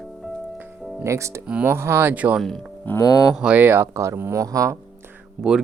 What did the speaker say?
Next মহাজন, ম হয়ে আকার মহা।